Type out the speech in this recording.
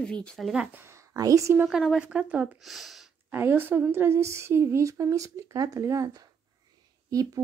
Vídeo, tá ligado? Aí sim meu canal vai ficar top. Aí eu só vim trazer esse vídeo pra me explicar, tá ligado? E por